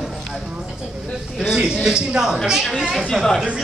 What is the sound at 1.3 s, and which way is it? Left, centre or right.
Speech, centre.